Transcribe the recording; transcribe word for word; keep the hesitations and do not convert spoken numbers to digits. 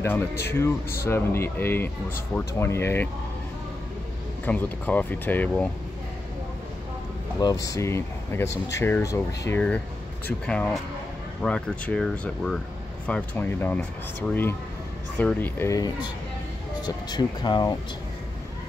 Down to two seventy-eight, was four twenty-eight. Comes with the coffee table, love seat. I got some chairs over here, two count rocker chairs that were five twenty down to three thirty-eight. It's a two count.